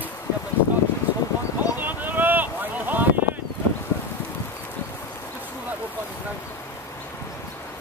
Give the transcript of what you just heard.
Give instructions, hold on. Hold on to the rope. I'll haul you in. Just throw that rope on the ground.